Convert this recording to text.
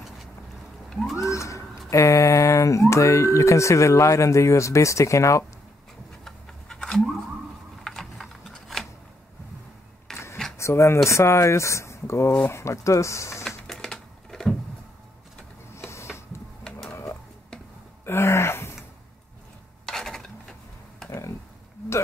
And you can see the light and the USB sticking out. So then the size go like this. There. And there.